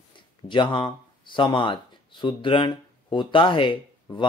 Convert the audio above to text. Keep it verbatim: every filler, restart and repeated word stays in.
जहाँ समाज सुदृढ़ होता है।